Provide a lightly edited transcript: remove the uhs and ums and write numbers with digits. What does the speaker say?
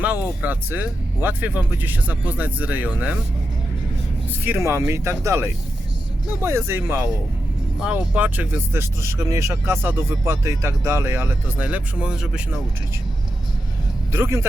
Mało pracy, łatwiej Wam będzie się zapoznać z rejonem, z firmami i tak dalej. No bo jest jej mało. Mało paczek, więc też troszkę mniejsza kasa do wypłaty i tak dalej, ale to jest najlepszy moment, żeby się nauczyć. Drugim